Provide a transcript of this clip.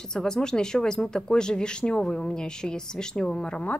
Возможно, еще возьму такой же вишневый. У меня еще есть с вишневым ароматом.